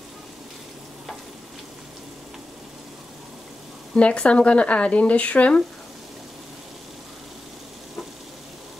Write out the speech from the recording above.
Next, I'm going to add in the shrimp.